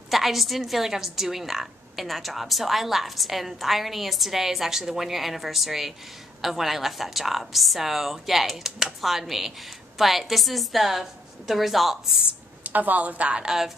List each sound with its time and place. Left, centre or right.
0.1 s a woman's voice: centre
12.6 s a woman's voice: right
13.3 s speech: centre